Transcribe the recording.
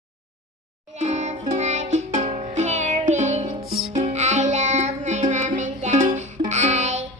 Love my parents. I love my mom and dad. I